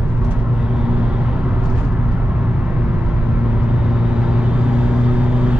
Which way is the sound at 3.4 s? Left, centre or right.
Right.